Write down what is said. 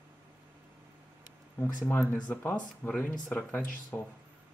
Максимальный запас в районе 40 часов.